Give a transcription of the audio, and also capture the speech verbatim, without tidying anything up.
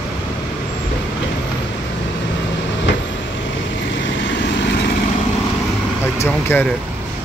I don't get it.